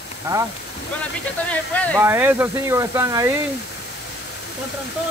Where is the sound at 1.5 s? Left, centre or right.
Centre.